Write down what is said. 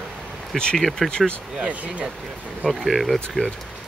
Did she get pictures? Yeah, she had pictures. Okay, that's good.